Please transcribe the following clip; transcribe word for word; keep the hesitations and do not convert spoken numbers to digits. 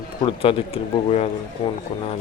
पुढचा देखील बघूया अजून कोण कोण आलं.